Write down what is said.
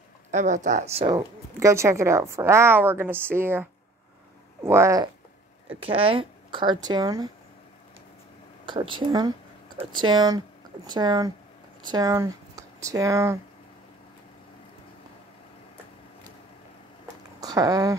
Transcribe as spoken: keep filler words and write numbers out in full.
About that. So go check it out. For now, we're gonna see what, okay, cartoon, cartoon, cartoon, cartoon, cartoon, cartoon. Okay.